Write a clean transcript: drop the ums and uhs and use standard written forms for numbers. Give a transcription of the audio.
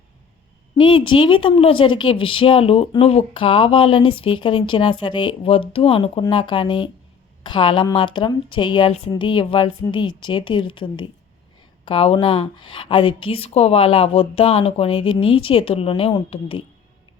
నీ జీవితంలో జరిగే విషయాలు నువ్వు కావాలని స్వీకరించినా సరే, వద్దు అనుకున్నా కానీ కాలం మాత్రం చేయాల్సింది ఇవ్వాల్సింది ఇచ్చే తీరుతుంది. కావున అది తీసుకోవాలా వద్దా అనుకునేది నీ చేతుల్లోనే ఉంటుంది.